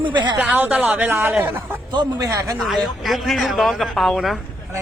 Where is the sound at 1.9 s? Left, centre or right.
Right.